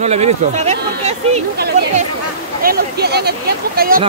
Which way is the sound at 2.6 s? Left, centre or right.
Right.